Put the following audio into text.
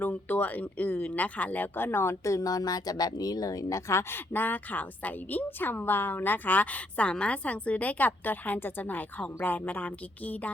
รุงตัวอื่นๆนะคะ แล้วก็นอนตื่นนอนมาจะแบบนี้เลยนะคะ หน้าขาวใสวิ่งฉ่ำวาวนะคะ สามารถสั่งซื้อได้กับตัวแทนจัดจำหน่ายของแบรนด์มาดามกิกกี้ได้